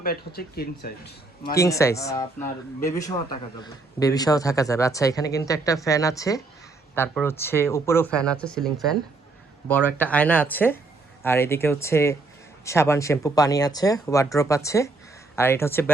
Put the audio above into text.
Bed হচ্ছে king size. King size। আপনার baby সহ থাকা যাবে। বেবি সহ থাকা যাবে। আচ্ছা, এখানে কিন্তু একটা ফ্যান আছে, তারপর হচ্ছে উপরেও ফ্যান আছে, সিলিং ফ্যান, বড় একটা আয়না আছে, আর এদিকে হচ্ছে সাবান, শ্যাম্পু, পানি আছে, ওয়ার্ড্রোপ আছে। আর এটা হচ্ছে।